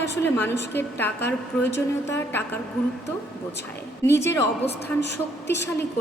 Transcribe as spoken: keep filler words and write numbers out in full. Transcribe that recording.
আসলে মানুষকে টাকার প্রয়োজনীয়তা, টাকার গুরুত্ব বোঝায়, নিজের অবস্থান শক্তিশালী।